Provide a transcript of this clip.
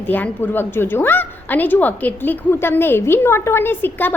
ધ્યાનપૂર્વક જોજો, હા. અને જુઓ, કેટલીક હું તમને એવી નોટો અને સિક્કા.